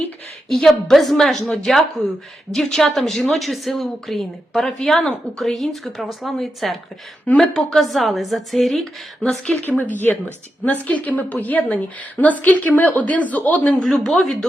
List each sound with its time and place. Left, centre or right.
0.4 s a woman's voice: centre
7.8 s a woman's voice: centre
9.6 s a woman's voice: left
13.8 s a woman's voice: centre